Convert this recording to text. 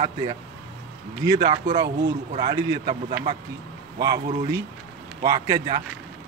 Atĩa? Niĩ ndakwĩra Uhuru ũraririe ta mũthamaki wa bũrũri wa Kenya.